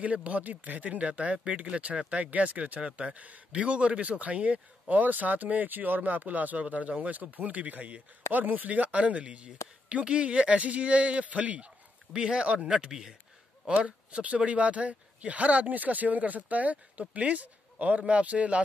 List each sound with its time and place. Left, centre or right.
0.0 s a man's voice: right
12.1 s speech: right
13.7 s a man's voice: right